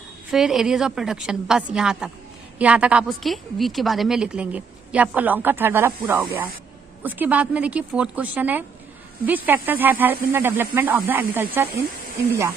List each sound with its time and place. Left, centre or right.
0.3 s a woman's voice: centre